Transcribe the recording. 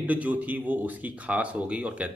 जो थी वो उसकी खास हो गई और कहते।